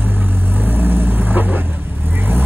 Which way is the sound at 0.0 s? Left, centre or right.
Right.